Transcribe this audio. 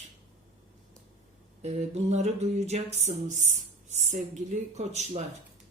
Bunları duyacaksınız sevgili koçlar.